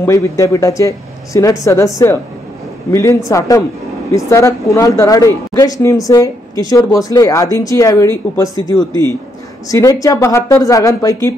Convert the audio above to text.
मुंबई विद्यापीठाचे सिनेट सदस्य मिलिंद साटम, विस्तारक कुणाल दराडे, योगेश निमसे, किशोर भोसले आदींची यावेळी उपस्थिती होती. सिनेटच्या 72 जागांपैकी.